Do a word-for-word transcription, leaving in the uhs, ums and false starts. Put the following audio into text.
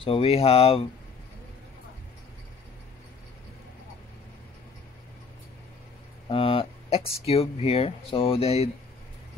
So we have uh, x cube here. So the